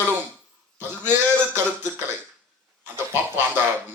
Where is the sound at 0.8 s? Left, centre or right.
Right.